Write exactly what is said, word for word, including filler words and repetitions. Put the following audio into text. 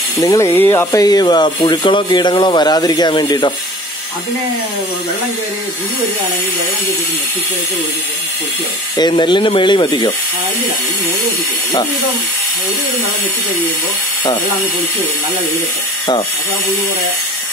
നിങ്ങൾ ഈ അപ്പൊ ഈ പുഴുക്കളോ കീടങ്ങളോ വരാതിരിക്കാൻ വേണ്ടിട്ടോ? അതിനെ വെള്ളം കയറി പുഴു വരികയാണെങ്കിൽ വെള്ളം കയറ്റിട്ട് മെത്തിച്ചേക്ക് പൊളിച്ചു. ഏ നെല്ലിന്റെ മേളിൽ മെത്തിക്കോ? ആ, ഇല്ല, നെല്ല് മുകളിൽ മെത്തിക്കില്ല. ഒരുവിധം ഒരുവിധം വെള്ളം മെത്തി കഴിയുമ്പോൾ വെള്ളം അങ്ങ് പൊളിച്ചു വരും, നല്ല വെയിലത്ത്. ആ. അപ്പൊ ആ പുഴു കുറെ.